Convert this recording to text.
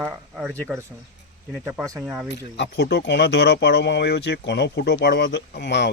અરજી કરશું, જેની તપાસ અહીંયા આવી જોઈએ. આ ફોટો કોના દ્વારા પાડવામાં આવ્યો છે? કોનો ફોટો પાડવામાં?